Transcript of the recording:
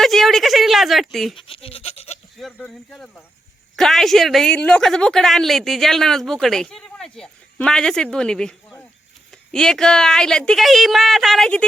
एवढी कशाने लाज वाटती? काय शेरड ही लोकांचं बोकड आणलंय, ती जालनाच बोकड आहे. माझ्याच आहेत दोन्ही बी. एक आईला ती काही माळात आणायची ती.